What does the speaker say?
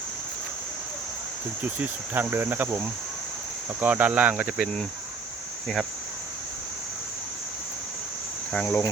ถึงจุดที่สุดทางเดินนะครับผม แล้วก็ด้านล่างก็จะเป็น นี่ครับ ทางลง